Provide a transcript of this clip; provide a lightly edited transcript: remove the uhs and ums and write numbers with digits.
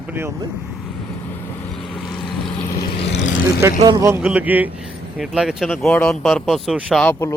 Company ఉంది. ఇది petrol బంకులకి, ఇట్లాగే చిన్న గోడౌన్ పర్పస్, షాపులు.